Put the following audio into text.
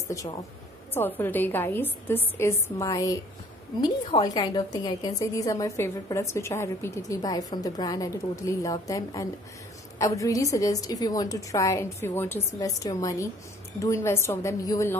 The job. That's all for today, guys. This is my mini haul kind of thing, I can say. These are my favorite products which I have repeatedly buy from the brand. I totally love them, and I would really suggest if you want to try and if you want to invest your money, do invest on them. You will not.